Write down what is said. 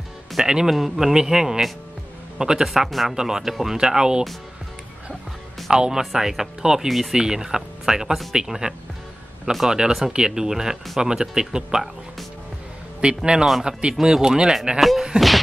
แต่อันนี้มันไม่แห้งไง มันก็จะซับน้ำตลอดเดี๋ยวผมจะเอามาใส่กับท่อ PVC นะครับใส่กับพลาสติกนะฮะ แล้วก็เดี๋ยวเราสังเกตดูนะฮะว่ามันจะติดหรือเปล่า ติดแน่นอนครับติดมือผมนี่แหละนะฮะ